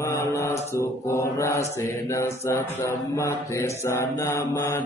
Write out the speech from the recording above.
Mārasukorasenaṃ saddhammadesanamānī